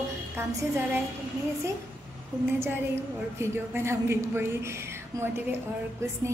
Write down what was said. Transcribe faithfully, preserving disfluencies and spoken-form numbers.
काम से जा रहा है, तो मैं ऐसे घूमने जा रही हूँ और वीडियो बनाऊंगी, वही मोटिव है और कुछ नहीं।